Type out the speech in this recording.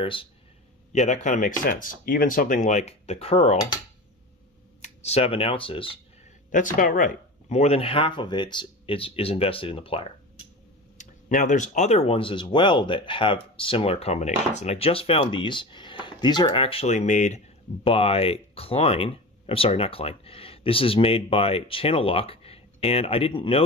Yeah, that kind of makes sense. Even something like the Curl, 7 ounces, that's about right. More than half of it is invested in the plier. Now, there's other ones as well that have similar combinations, and I just found these. These are actually made by Klein. I'm sorry, not Klein. This is made by Channellock, and I didn't know